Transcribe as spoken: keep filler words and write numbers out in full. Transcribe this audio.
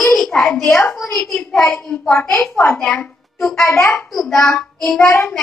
लिखा है, therefore it is very important for them to adapt to the environment.